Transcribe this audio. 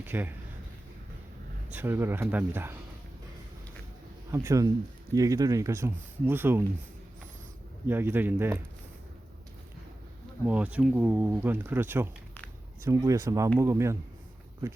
이렇게 철거를 한답니다. 한편 얘기 들으니까 좀 무서운 이야기들인데, 뭐 중국은 그렇죠. 정부에서 마음먹으면 그렇게.